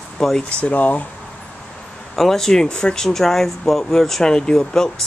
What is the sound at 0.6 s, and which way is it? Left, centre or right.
Speech, left.